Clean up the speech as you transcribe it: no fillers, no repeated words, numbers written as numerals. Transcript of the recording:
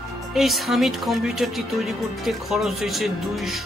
এই সামিট কম্পিউটারটি তৈরি করতে খরচ হয়েছে 200।